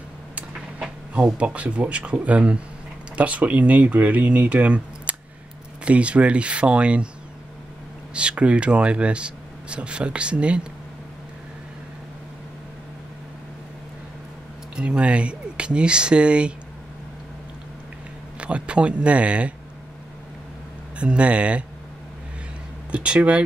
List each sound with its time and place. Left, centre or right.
0.4 s speech: centre
8.1 s speech: centre
14.8 s speech: centre
18.4 s speech: centre
21.0 s speech: centre
22.8 s speech: centre